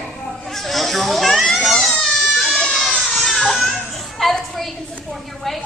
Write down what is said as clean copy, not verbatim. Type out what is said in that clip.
Have it to where you can support your weight.